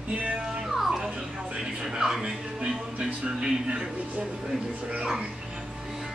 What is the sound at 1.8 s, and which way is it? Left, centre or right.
Speech, centre.